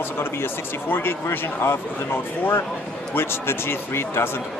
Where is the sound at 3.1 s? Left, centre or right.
Left.